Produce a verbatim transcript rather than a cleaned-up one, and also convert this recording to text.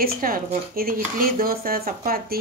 டேஸ்ட்டாக இருக்கும். இது இட்லி, தோசை, சப்பாத்தி.